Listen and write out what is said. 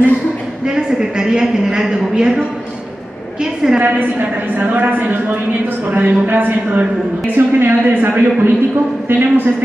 De la Secretaría General de Gobierno, quien será y catalizadoras en los movimientos por la democracia en todo el mundo. Dirección General de Desarrollo Político, tenemos este